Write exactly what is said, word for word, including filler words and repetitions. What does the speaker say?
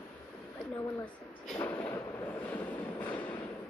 But no one listened.